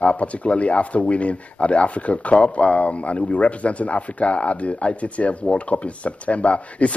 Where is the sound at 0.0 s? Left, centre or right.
Left.